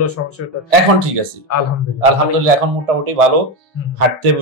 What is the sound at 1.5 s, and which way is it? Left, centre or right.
Speech, left.